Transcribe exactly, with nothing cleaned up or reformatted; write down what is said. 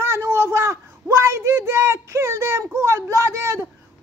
Hanover. Why did they kill them cold-blooded?